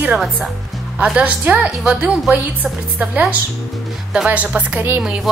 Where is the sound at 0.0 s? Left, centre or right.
Centre.